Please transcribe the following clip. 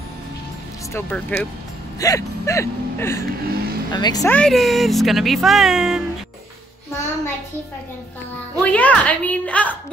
Still bird poop. I'm excited. It's gonna be fun. Mom, my teeth are gonna fall out. Well, yeah, I mean,